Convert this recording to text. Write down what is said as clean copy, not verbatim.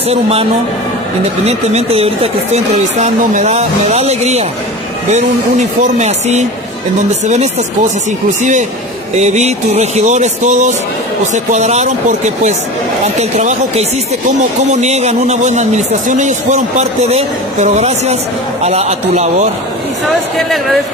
Ser humano, independientemente de ahorita que estoy entrevistando, me da alegría ver un informe así, en donde se ven estas cosas. Inclusive vi tus regidores todos, pues se cuadraron porque pues ante el trabajo que hiciste, ¿cómo niegan una buena administración? Ellos fueron parte de, pero gracias a tu labor. ¿Y sabes qué? Le agradezco.